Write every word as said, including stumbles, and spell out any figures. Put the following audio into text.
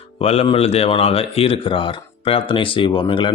வல்லமையுள்ள தேவனாக இருக்கிறார். பிரார்த்தனை செய்வோம். எங்களை.